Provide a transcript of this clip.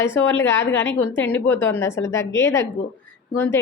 Voice ఓవర్లు కాదు కానీ గొంతు ఎండిపోతుంది అసలు, దగ్గే దగ్గు గొంతు.